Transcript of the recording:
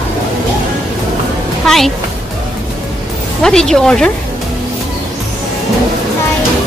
Hi. What did you order?